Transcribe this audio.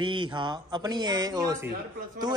ہاں، اپنی ایہہ اوہ سی۔ توں۔